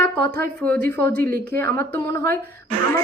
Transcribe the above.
কথায় ফৌজি ফৌজি লিখে। আমার তো মনে হয় আমার।